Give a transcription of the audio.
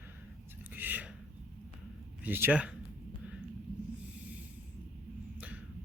Jakiś... Widzicie?